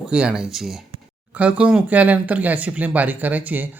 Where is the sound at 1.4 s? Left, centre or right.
Right.